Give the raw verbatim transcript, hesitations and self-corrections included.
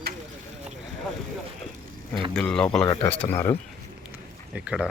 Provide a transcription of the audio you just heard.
ఎద్దులు లోపల కట్టేస్తున్నారు ఇక్కడ.